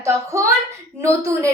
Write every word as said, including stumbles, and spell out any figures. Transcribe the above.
তখন নতুন।